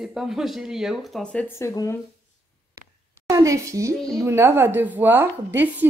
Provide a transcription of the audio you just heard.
Pas manger les yaourts en 7 secondes. Un défi, Oui. Luna va devoir dessiner.